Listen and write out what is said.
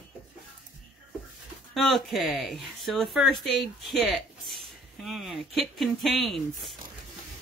Okay, so the first aid kit. Kit contains.